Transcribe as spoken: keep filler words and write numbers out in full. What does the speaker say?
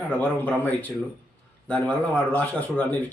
వరం బ్రహ్మ ఇచ్చిండు. దానివల్ల వాడు రాక్షసుడు అన్ని.